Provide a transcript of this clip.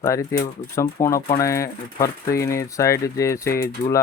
તો આ રીતે સંપૂર્ણપણે ફરતીની સાઈડ જે છે એ ઝૂલા.